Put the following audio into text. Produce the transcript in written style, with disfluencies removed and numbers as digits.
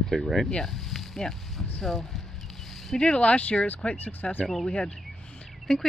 Right? Yeah. Yeah. So we did it last year. It was quite successful. Yeah. We had, I think we